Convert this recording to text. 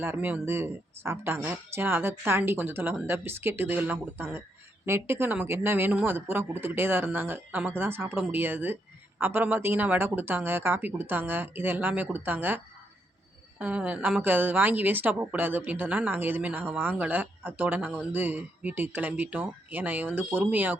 எல்லாருமே வந்து சாப்பிட்டாங்க. சரி, அதை தாண்டி கொஞ்சம் தூரம் வந்தால் பிஸ்கெட் இதுகள்லாம் கொடுத்தாங்க. நெட்டுக்கு நமக்கு என்ன வேணுமோ அது பூரா கொடுத்துக்கிட்டே தான் இருந்தாங்க. நமக்கு தான் சாப்பிட முடியாது. அப்புறம் பார்த்திங்கன்னா வடை கொடுத்தாங்க, காப்பி கொடுத்தாங்க, இது எல்லாமே கொடுத்தாங்க. நமக்கு அது வாங்கி வேஸ்ட்டாக போகக்கூடாது அப்படின்றதுனால நாங்கள் எதுவுமே வாங்கலை. அதோடு நாங்கள் வந்து வீட்டுக்கு கிளம்பிட்டோம். ஏன்னா வந்து பொறுமையாக.